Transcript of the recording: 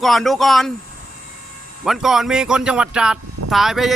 ก่อนดูก่อน วันก่อนมีคนจังหวัดตราดถ่ายไป